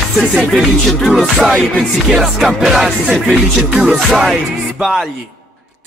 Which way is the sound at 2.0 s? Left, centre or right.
Centre.